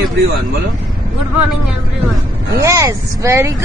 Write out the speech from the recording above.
Everyone বলো। Good morning everyone. Yes, very.